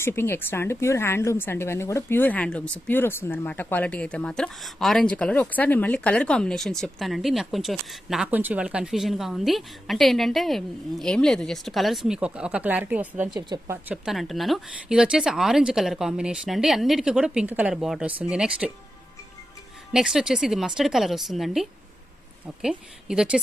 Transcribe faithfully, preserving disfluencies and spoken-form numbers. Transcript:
Shipping extra అండి. Pure handlooms అండి. ఇవన్నీ కూడా pure handlooms, pure వస్తుంది అనమాట క్వాలిటీ అయితే మాత్రం. Orange colour. ఒకసారి నేను మళ్ళీ కలర్ కాంబినేషన్స్ చెప్తానండి. నాకు కొంచెం నాకు కొంచెం ఇవాళ కన్ఫ్యూజన్గా ఉంది. అంటే ఏంటంటే మ్, ఏం లేదు, జస్ట్ కలర్స్ మీకు ఒక ఒక క్లారిటీ వస్తుందని చెప్పి చెప్ప చెప్తానంటున్నాను. ఇది వచ్చేసి orange colour combination అండి. అన్నిటికీ కూడా pink colour border వస్తుంది. నెక్స్ట్ నెక్స్ట్ వచ్చేసి ఇది మస్టర్డ్ కలర్ వస్తుందండి. ఓకే, ఇది వచ్చేసి.